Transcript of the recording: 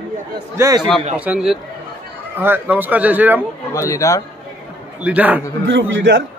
জয় শ্ৰীৰাম। প্ৰসেনজিৎ। হয়, নমস্কাৰ, জয় শ্ৰীৰাম। আমাৰ leader. Leader. Group leader.